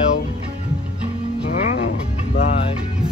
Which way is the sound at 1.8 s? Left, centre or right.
Left.